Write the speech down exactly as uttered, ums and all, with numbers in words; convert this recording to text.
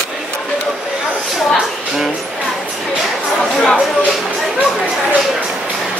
Hmm.